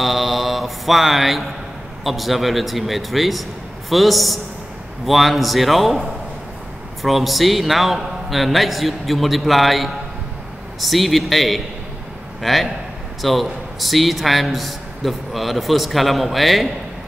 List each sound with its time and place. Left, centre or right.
0.0 s mantra: centre
2.0 s a man's voice: centre